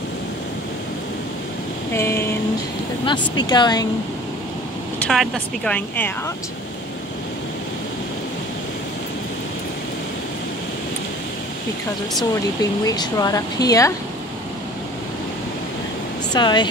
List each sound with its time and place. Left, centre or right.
1.9 s vehicle: centre
3.1 s speech: centre
4.9 s speech: centre
12.8 s speech: centre
16.3 s speech: centre